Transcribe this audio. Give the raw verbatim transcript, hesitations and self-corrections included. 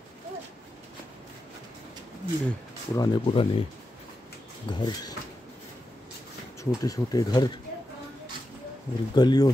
ये पुराने पुराने घर, छोटे छोटे घर और गलियों।